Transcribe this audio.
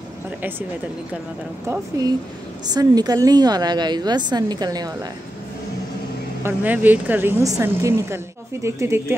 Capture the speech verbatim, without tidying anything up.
और ऐसे वेदर में गर्मा गर्म कॉफ़ी। सन निकलने ही वाला है गाइस, बस सन निकलने वाला है और मैं वेट कर रही हूँ सन के निकलने। कॉफ़ी देखते देखते।